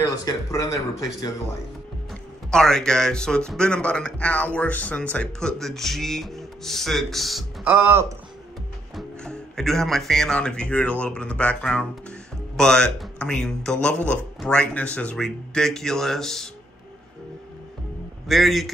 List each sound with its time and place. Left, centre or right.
0.2 s speech: centre
2.5 s speech: centre
18.3 s speech: centre